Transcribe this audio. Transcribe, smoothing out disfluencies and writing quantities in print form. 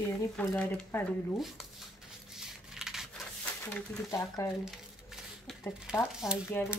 Yang ni pola depan dulu. Nanti kita akan tekap bahagian.